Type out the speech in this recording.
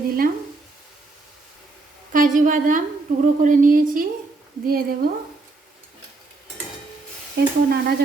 দিলাম। কাজু বাদাম টুকরো করে নিয়েছি, দিয়ে দেব। এরপর নাড়া।